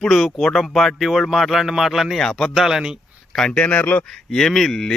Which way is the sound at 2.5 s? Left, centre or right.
Centre.